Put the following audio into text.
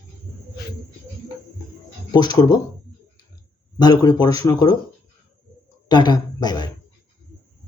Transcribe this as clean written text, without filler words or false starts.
Post করব। ভালো করে পড়াশোনা করো। Tata, bye bye.